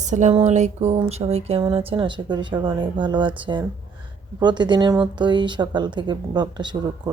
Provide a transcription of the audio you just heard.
আসসালামু আলাইকুম, সবাই কেমন আছেন? আশা করি সবাই অনেক ভালো আছেন। প্রতিদিনের মতোই সকাল থেকে ব্লগটা শুরু।